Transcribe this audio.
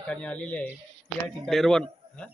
ठिकाणी आलेले आहे. या ठिकाणी डेरवण.